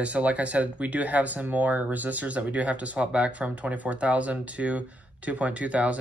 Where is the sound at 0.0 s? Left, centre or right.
Right.